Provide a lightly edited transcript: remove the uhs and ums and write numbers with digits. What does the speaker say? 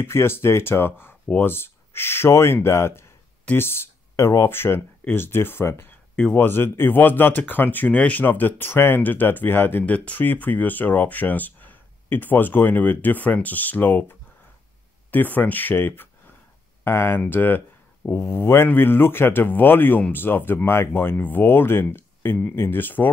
GPS data was showing that this eruption is different. It was not a continuation of the trend that we had in the three previous eruptions. It was going to a different slope, different shape. And when we look at the volumes of the magma involved in these four